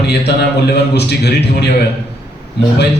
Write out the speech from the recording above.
येताना मौल्यवान गोष्टी घरी ठेवून याव्यात. मोबाईल.